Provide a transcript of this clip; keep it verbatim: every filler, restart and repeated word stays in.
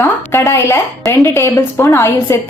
கடாயில ரெண்டு table spoon oil சேர்த்து.